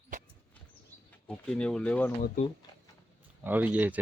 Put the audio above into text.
ભૂકીને એવું લેવાનું હતું, આવી ગયા છે.